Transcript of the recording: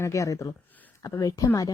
അറിയത്തുള്ളൂ. അപ്പോൾ വെട്ടിമാറ്റി.